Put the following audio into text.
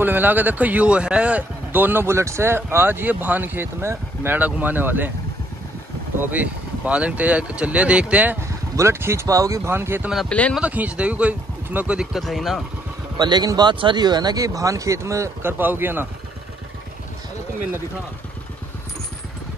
कुल मिला के देखो यू है दोनों बुलेट से आज ये भान खेत में मैड़ा घुमाने वाले हैं। तो अभी बांधने तैयार चल रहे, देखते हैं बुलेट खींच पाओगी भान खेत में ना। प्लेन में तो खींच देगी कोई, उसमें कोई दिक्कत है ही ना, पर लेकिन बात सारी है ना कि भान खेत में कर पाओगी ना। अरे तुम मैंने दिखा।